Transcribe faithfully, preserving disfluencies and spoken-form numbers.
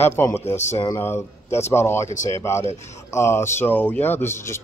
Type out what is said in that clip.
Have fun with this, and uh, that's about all I can say about it. Uh, so yeah, this is just.